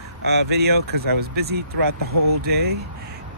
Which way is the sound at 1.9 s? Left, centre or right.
Right.